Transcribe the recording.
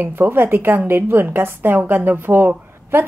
Thành phố Vatican đến vườn Castel Gandolfo.